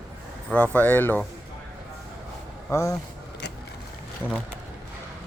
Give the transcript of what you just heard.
Raffaello. Ah, ano?